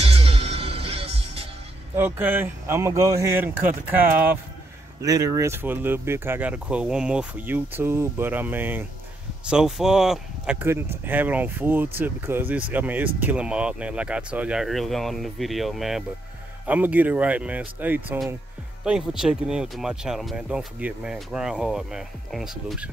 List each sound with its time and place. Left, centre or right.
0.0 s music: right
2.0 s speech: centre